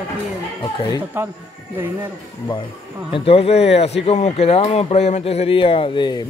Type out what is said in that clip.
Aquí en total de dinero. Vale. Entonces, así como quedamos, prácticamente sería de